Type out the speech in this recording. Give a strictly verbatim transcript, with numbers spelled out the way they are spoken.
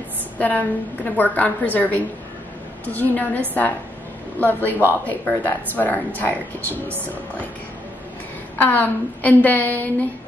That I'm gonna work on preserving. Did you notice that lovely wallpaper? That's what our entire kitchen used to look like. Um, and then